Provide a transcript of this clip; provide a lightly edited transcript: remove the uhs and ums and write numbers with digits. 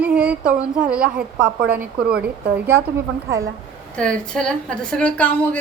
हे तळून झालेले आहेत पापड आणि कुरवडी, तर घ्या तुम्ही पण खायला. तर चला, आता सगळं काम वगैरे.